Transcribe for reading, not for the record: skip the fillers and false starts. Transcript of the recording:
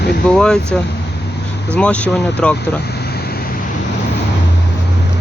Відбувається змащування трактора.